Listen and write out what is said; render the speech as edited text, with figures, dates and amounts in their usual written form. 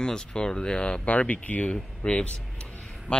Famous for the barbecue ribs.